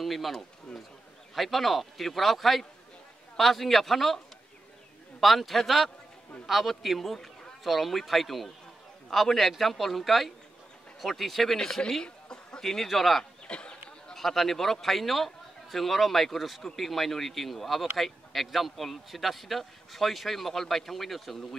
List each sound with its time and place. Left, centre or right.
0.0 s speech: centre
5.2 s speech: centre
11.9 s chuckle: centre
12.6 s speech: centre
13.2 s a sound: left
14.1 s speech: centre